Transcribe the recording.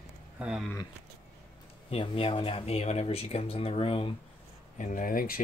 You know, meowing at me whenever she comes in the room. And I think she